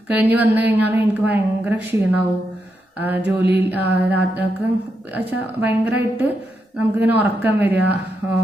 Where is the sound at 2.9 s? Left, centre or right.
Centre.